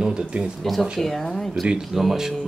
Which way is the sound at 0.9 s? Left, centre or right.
Centre.